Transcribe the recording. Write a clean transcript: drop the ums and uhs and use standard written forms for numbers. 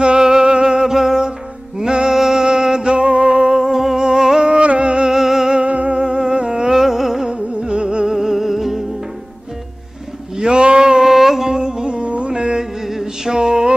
خبر ندارم. یا.